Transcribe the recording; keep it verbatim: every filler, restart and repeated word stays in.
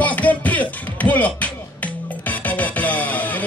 Pass them plate. Pull up. Power class.